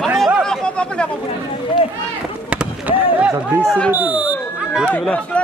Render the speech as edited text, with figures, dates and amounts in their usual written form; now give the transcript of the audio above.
Jagdish Subedi Yati Bela.